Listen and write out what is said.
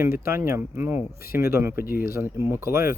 Всім вітання. Ну, всім відомі події за Миколаїв.